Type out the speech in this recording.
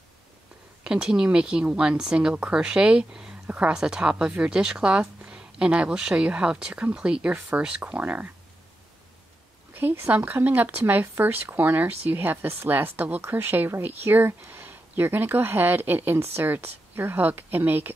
Continue making one single crochet across the top of your dishcloth, and I will show you how to complete your first corner. Okay, so I'm coming up to my first corner, so you have this last double crochet right here. You're going to go ahead and insert your hook and make